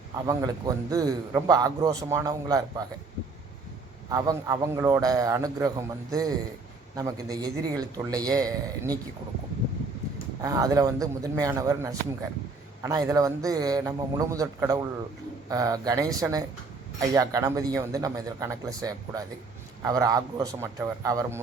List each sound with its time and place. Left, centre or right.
0.3 s a man's voice: centre
4.1 s a man's voice: centre
10.4 s a man's voice: centre